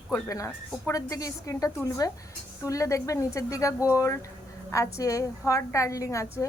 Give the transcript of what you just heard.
করবে না, উপরের দিকে স্ক্রিনটা তুলবে, তুললে দেখবে নিচের দিকে গোল্ড আছে, হট ডার্লিং আছে।